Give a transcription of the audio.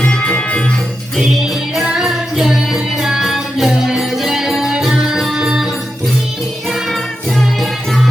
Shri Ram Jay Ram Jay Jay Ram.